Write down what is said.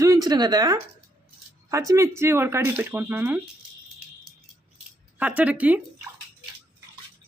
చూపించను కదా, పచ్చిమిర్చి కూడా కడిగి పెట్టుకుంటున్నాను పచ్చడికి.